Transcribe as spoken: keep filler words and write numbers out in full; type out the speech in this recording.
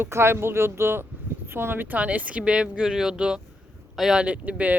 Kayboluyordu. Sonra bir tane eski bir ev görüyordu. Hayaletli bir ev.